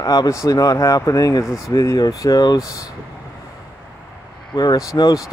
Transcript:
Obviously not happening, as this video shows. Where a snowstorm.